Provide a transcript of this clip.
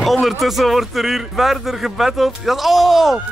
Ondertussen wordt er hier verder gebatteld. Ja, oh!